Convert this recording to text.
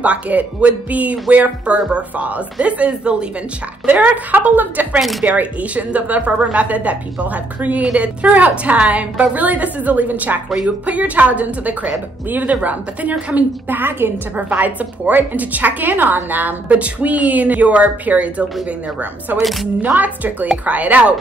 Bucket would be where Ferber falls. This is the leave and check. There are a couple of different variations of the Ferber method that people have created throughout time, but really this is the leave and check where you put your child into the crib, leave the room, but then you're coming back in to provide support and to check in on them between your periods of leaving their room. So it's not strictly a cry it out.